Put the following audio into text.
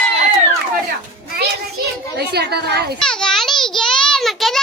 ಗಾಡಿಗೆ.